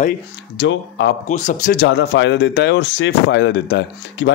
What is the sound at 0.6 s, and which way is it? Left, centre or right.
Speech, left.